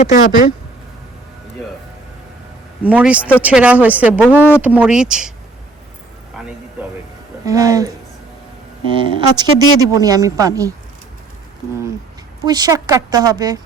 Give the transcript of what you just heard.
খেতে হবে। মরিচ তো ছেঁড়া হয়েছে, বহুত মরিচ। পানি দিতে হবে। হ্যাঁ হ্যাঁ, আজকে দিয়ে দিবনি আমি পানি। পুঁই শাক কাটতে হবে।